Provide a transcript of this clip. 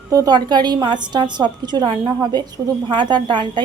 তো তরকারি, মাছ টাছ সব কিছু রান্না হবে, শুধু ভাত আর ডালটাই।